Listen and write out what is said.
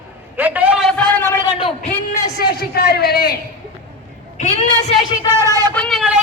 ഏറ്റവും അവസാനം നമ്മൾ കണ്ടു, ഭിന്നശേഷിക്കാർ വരെ, ഭിന്നശേഷിക്കാരായ കുഞ്ഞുങ്ങളെ.